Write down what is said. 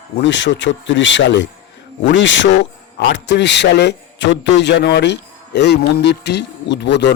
1936 সালে। 1938 সালে 14ই জানুয়ারি এই মন্দিরটি উদ্বোধন।